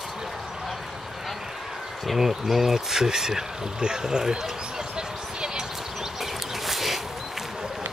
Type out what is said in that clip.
Вот, молодцы все, отдыхают.